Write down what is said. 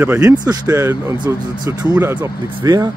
Aber hinzustellen und so zu tun, als ob nichts wäre.